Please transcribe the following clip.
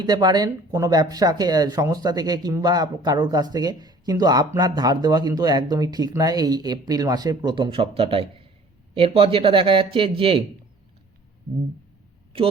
নিতে পারেন কোনো ব্যবসাকে সংস্থা থেকে কিংবা কারোর কাছ থেকে, কিন্তু আপনার ধার দেওয়া কিন্তু একদমই ঠিক নয় এই এপ্রিল মাসের প্রথম সপ্তাহটায়। এরপর যেটা দেখা যাচ্ছে যে